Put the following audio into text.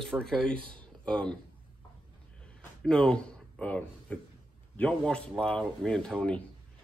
For a case, you know, if y'all watched the live with me and Tony.